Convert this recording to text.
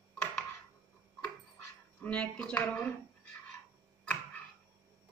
नेक के चारों ओर।